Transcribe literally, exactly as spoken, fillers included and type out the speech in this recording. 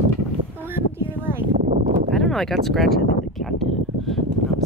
What happened to your leg? I don't know, I got scratched. I think the cat did it.